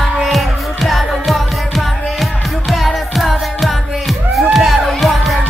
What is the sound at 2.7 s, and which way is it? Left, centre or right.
Music, centre.